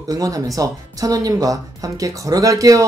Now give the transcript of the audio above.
응원하면서 찬호님과 함께 걸어갈게요.